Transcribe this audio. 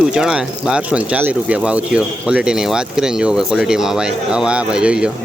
ચણા 1240 રૂપિયા ભાવ થયો. ક્વોલિટીની વાત કરીએ ને, જો ભાઈ, ક્વોલિટીમાં ભાઈ હવે આ ભાઈ જોઈ લો.